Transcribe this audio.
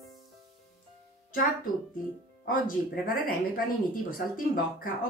Ciao a tutti! Oggi prepareremo i panini tipo saltimbocca o